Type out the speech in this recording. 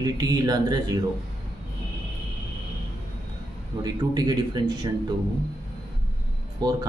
ಇಲ್ಲಿ ಟಿ ಇಲ್ಲ ಅಂದರೆ 0. ನೋಡಿ, 2 ಟಿಗೆ ಡಿಫ್ರೆನ್ಷಿಯೇಷನ್ 2, 4.